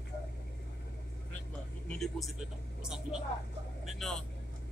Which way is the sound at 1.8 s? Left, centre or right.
Centre.